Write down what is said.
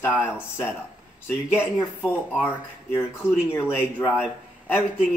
Style setup. So you're getting your full arc, you're including your leg drive, everything.